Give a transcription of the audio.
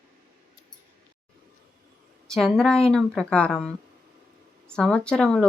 చంద్రాయనం ప్రకారం సంవత్సరంలో.